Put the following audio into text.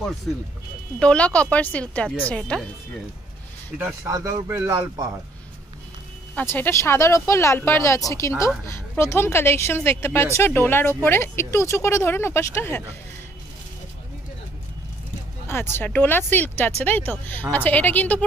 Silk. Dola copper silk যাচ্ছে এটা। এটা সাদার উপরে লাল পাড়। আচ্ছা, এটা সাদার ওপর লাল পাড় যাচ্ছে কিন্তু। প্রথম কালেকশন দেখতে পাচ্ছ ডোলার ওপরে। একটু উঁচু করে ধরুন ওপাশটা। হ্যাঁ, আচ্ছা, ডোলা সিল্ক যাচ্ছে, তাই তো? আচ্ছা, এটা কিন্তু।